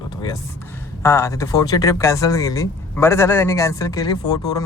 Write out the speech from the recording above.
होतो. येस, हां, तिथे फोर्टची ट्रिप कॅन्सल केली. बरं झालं त्यांनी कॅन्सल केली फोर्टवरून.